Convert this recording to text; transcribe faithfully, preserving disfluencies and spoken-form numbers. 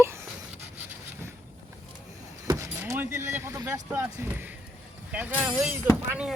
কত ব্যস্ত আছি, কালকে হয়ে তো পানি।